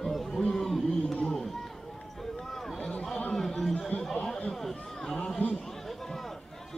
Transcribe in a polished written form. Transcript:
The freedom we enjoy. Let us honor and respect our efforts and our country.